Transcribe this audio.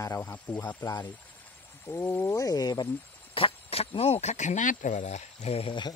เราหาปูหาปลานี่ โอ้ย มันคักคักเนาะ คักขนาดอะไรนะ